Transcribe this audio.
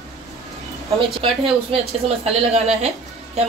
हमें कट है उसमें अच्छे से मसाले लगाना है। क्या।